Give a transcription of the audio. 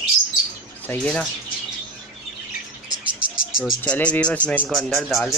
सही है ना। तो चले व्यूअर्स, मैं इनको अंदर डाल।